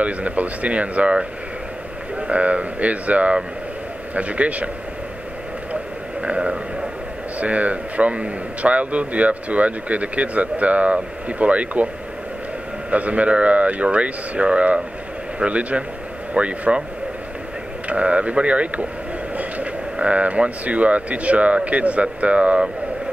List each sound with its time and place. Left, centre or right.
0.0 s a man's voice: right
6.2 s a sound: right
7.3 s a man's voice: right
12.9 s a man's voice: right
17.8 s a man's voice: right